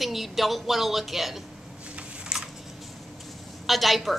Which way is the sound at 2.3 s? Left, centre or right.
Centre.